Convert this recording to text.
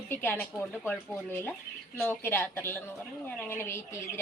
കുട്ടിക്ക് അനക്കമുണ്ട്, കുഴപ്പമൊന്നുമില്ല, നോക്ക് രാത്രിയിലെന്ന് പറഞ്ഞ് ഞാനങ്ങനെ വെയിറ്റ് ചെയ്ത്.